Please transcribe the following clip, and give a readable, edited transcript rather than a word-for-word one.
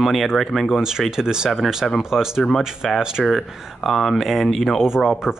Money, I'd recommend going straight to the 7 or 7 Plus. They're much faster, and you know, overall